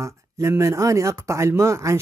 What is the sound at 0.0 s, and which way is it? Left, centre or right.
Speech, right.